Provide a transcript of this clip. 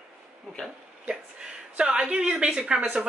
Okay. Yes. So I give you the basic premise of